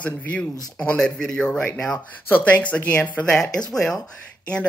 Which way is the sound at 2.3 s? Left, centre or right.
Left.